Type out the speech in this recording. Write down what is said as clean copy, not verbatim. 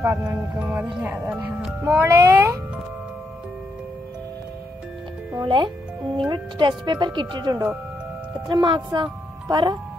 പറഞ്ഞു എനിക്ക് മുതലേ അതല്ല. മോളെ, മോളെ, നിങ്ങൾ ടെസ്റ്റ് പേപ്പർ കിട്ടിയിട്ടുണ്ടോ? എത്ര മാർക്സാ പറ.